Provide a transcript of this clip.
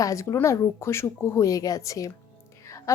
গাছগুলো না রুক্ষ সূক্ষ্ম হয়ে গেছে।